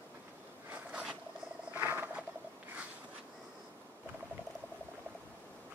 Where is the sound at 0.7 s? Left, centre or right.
Centre.